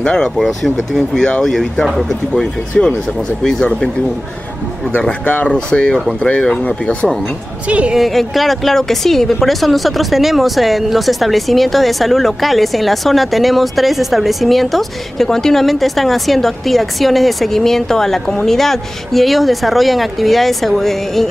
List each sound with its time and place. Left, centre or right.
0.0 s speech: centre
0.4 s speech: centre
5.2 s speech: left
5.5 s speech: centre
7.6 s a woman's voice: right
7.9 s speech: centre